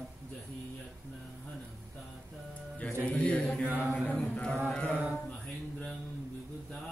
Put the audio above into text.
Jahi yatna hanam tata. Jahi yajnahanam tata. Mahendram.